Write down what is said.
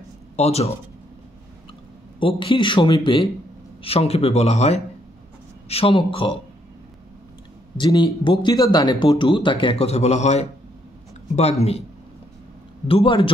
অজ। অক্ষির সমীপে সংক্ষেপে বলা হয় সমক্ষ। যিনি বক্তৃতা দানে পটু তাকে এক কথায় বলা হয় বাগ্মী। দুবার।